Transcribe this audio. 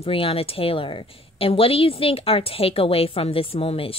Breonna Taylor. And what do you think our takeaway from this moment